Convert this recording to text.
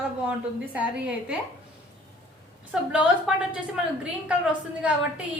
బాగుంటుంది శారీ అయితే. So blouse part వచ్చేసి మనకు గ్రీన్ కలర్ వస్తుంది కాబట్టి.